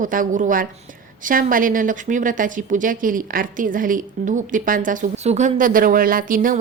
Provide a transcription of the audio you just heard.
होता गुरुवार. श्यामबालेनं लक्ष्मीव्रताची पूजा केली. आरती झाली. धूप दीपांचा सुगंध दरवळला. तिनं.